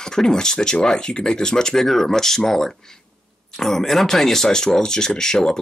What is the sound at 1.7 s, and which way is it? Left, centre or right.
Speech, centre.